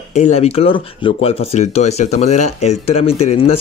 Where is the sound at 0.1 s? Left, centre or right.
Left.